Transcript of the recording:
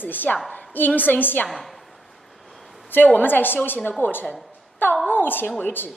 相、音声相啊。所以我们在修行的过程，到目前为止。